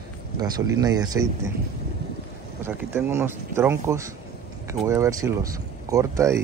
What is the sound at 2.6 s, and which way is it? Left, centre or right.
Speech, centre.